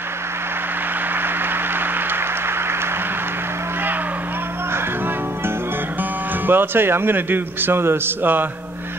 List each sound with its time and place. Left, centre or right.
6.4 s speech: right